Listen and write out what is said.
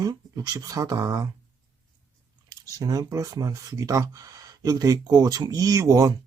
64다. C는 플러스 마이너스 6이다. 이렇게 돼 있고, 지금 이 원.